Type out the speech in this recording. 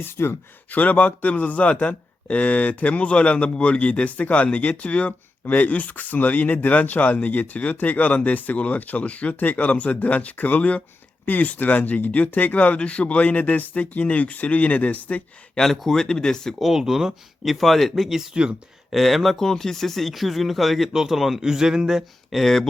İstiyorum. Şöyle baktığımızda zaten Temmuz aylarında bu bölgeyi destek haline getiriyor ve üst kısımları yine direnç haline getiriyor. Tekrardan destek olarak çalışıyor. Tekrardan bu sefer direnç kırılıyor. Bir üst dirence gidiyor. Tekrar düşüyor. Buraya yine destek, yine yükseliyor, yine destek. Yani kuvvetli bir destek olduğunu ifade etmek istiyorum. Emlak Konut hissesi 200 günlük hareketli ortalamanın üzerinde.